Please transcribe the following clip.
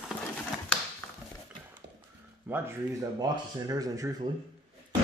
I might just reuse that box to send hers in, truthfully.